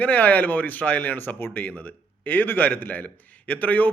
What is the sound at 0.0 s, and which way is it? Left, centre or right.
A man's voice, left.